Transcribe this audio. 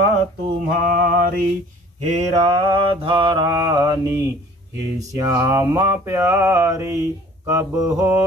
तुम्हारी, हे राधा रानी हे श्यामा प्यारी, कब हो।